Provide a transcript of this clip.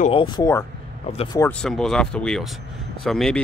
All four of the Ford symbols off the wheels. So maybe